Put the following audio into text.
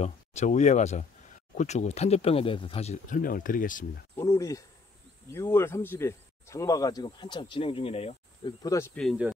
저 위에 가서 고추 탄저병에 대해서 다시 설명을 드리겠습니다. 오늘이 6월 30일 장마가 지금 한참 진행 중이네요. 여기 보다시피 이제